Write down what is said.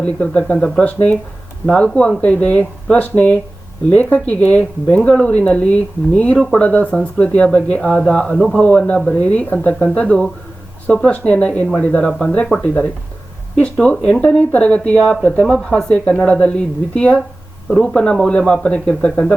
ಬರಲಿಕ್ಕಿರ್ತಕ್ಕಂಥ ಪ್ರಶ್ನೆ 4 ಅಂಕ ಇದೆ. ಪ್ರಶ್ನೆ: ಲೇಖಕಿಗೆ ಬೆಂಗಳೂರಿನಲ್ಲಿ ನೀರು ಕೊಡದ ಸಂಸ್ಕೃತಿಯ ಬಗ್ಗೆ ಆದ ಅನುಭವವನ್ನು ಬರೆಯಿರಿ ಅಂತಕ್ಕಂಥದ್ದು. ಸೊ ಪ್ರಶ್ನೆಯನ್ನು ಏನು ಮಾಡಿದಾರಪ್ಪ ಅಂದರೆ ಕೊಟ್ಟಿದ್ದಾರೆ. ಇಷ್ಟು 8ನೇ ತರಗತಿಯ ಪ್ರಥಮ ಭಾಷೆ ಕನ್ನಡದಲ್ಲಿ ದ್ವಿತೀಯ ರೂಪನ ಮೌಲ್ಯಮಾಪನಕ್ಕಿರ್ತಕ್ಕಂಥ.